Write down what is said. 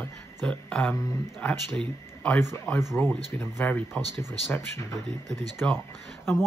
That actually overall it's been a very positive reception that he's got. And